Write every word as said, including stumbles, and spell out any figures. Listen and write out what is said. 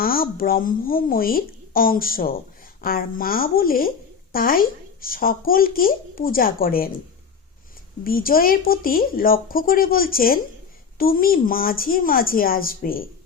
মা ব্রহ্মময়ীর অংশ, আর মা বলে তাই সকলকে পূজা করেন। বিজয়ের প্রতি লক্ষ্য করে বলছেন, তুমি মাঝে মাঝে আসবে।